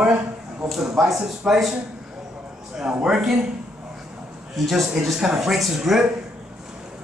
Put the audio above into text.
I go for the bicep splicer. It's not working. It just kind of breaks his grip.